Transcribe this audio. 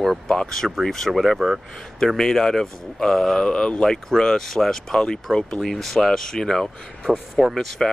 Or boxer briefs or whatever. They're made out of lycra slash polypropylene slash, you know, performance fabric.